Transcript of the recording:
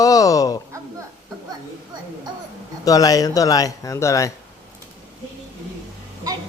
ตัวอะไรนั่นตัวอะไรนั่นตัวอะไร